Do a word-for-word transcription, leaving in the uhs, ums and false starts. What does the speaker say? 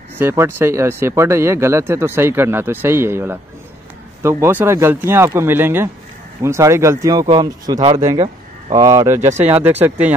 Shepherd सही, shepherd ये गलत है तो सही करना, तो सही है ये वाला। तो बहुत सारा गलतियाँ आपको मिलेंगे, उन सारी गलतियों को हम सुधार देंगे। और जैसे यहाँ देख सकते हैं।